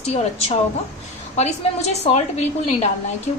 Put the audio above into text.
और अच्छा होगा। और इसमें मुझे सॉल्ट बिल्कुल नहीं डालना है, क्योंकि।